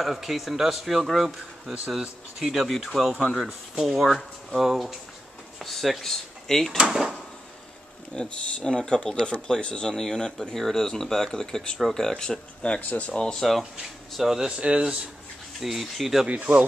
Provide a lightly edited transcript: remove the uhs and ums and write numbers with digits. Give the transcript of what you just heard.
Of Keith Industrial Group. This is TW1200 4068. It's in a couple different places on the unit, but here it is in the back of the kick stroke axis also. So this is the TW12.